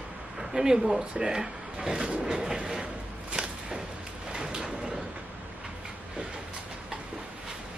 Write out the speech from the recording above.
Jag är nog bra till det.